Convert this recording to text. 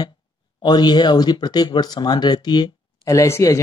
और यह अवधि प्रत्येक वर्ष समान रहती है। LIC agent.